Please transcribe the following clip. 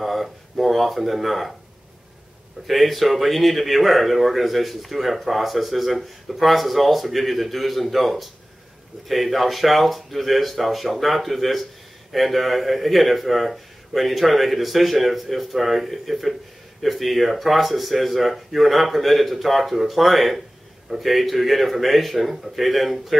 more often than not. Okay, so, but you need to be aware that organizations do have processes, and the process also give you the do's and don'ts. Okay, thou shalt do this, thou shalt not do this. And again, if when you're trying to make a decision, if the process says you are not permitted to talk to a client, okay, to get information, okay, then clearly.